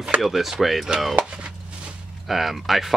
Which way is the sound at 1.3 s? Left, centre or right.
Centre.